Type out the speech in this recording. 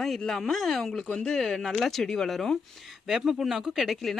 இல்லாமல் உங்களுக்கு வந்து நல்லா செடி வளரும். வேப்ப புண்ணாக்கும் கிடைக்கலன்னா.